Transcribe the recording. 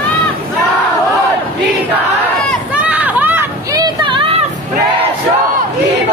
Sahod! Itaas! Sahod! Itaas! Presyo!